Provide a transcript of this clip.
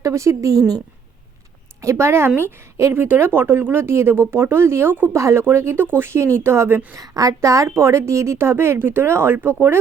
বেশি দিইনি। এবারে আমি এর ভিতরে পটলগুলো দিয়ে দেবো। পটল দিয়েও খুব ভালো করে কিন্তু কষিয়ে নিতে হবে। আর তারপরে দিয়ে দিতে হবে এর ভিতরে অল্প করে।